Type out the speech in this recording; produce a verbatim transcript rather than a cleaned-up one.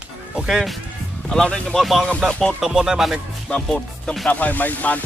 OK ឥឡូវនេះខ្ញុំឲ្យបងខ្ញុំដឹកពោតទៅមុនហើយបាទនេះបាទពោតខ្ញុំកាប់ហើយមិញបាន។